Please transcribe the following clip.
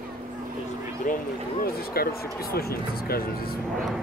Тоже бедром. Ну, здесь, короче, песочница, скажем, здесь.